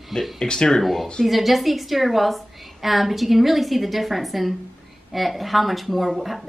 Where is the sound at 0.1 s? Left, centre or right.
Centre.